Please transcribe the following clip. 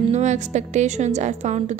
No expectations are found to